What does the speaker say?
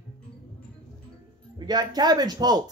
We got cabbage pulp.